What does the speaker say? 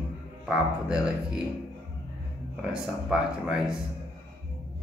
Papo dela aqui, com essa parte mais.